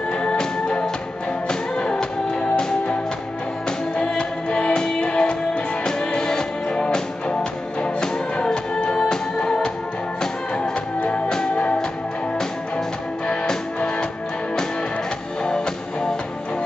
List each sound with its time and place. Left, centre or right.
0.2 s music: left
4.1 s music: left
11.1 s music: centre
15.4 s music: centre